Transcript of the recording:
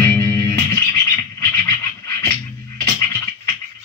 (no speech)